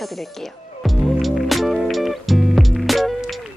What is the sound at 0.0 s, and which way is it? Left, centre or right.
Music, centre.